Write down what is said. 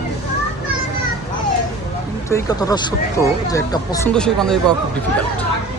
কিন্তু এই কথাটা সত্য যে একটা পছন্দসই পাঞ্জাবি পাওয়া খুব ডিফিকাল্ট।